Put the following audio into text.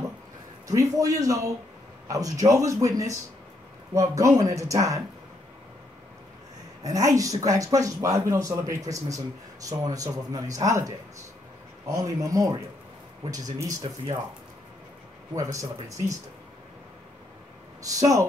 3, 4 years old, I was a Jehovah's Witness, well, going at the time. And I used to ask questions, why we don't celebrate Christmas and so on and so forth, none of these holidays. Only Memorial, which is an Easter for y'all, whoever celebrates Easter. So,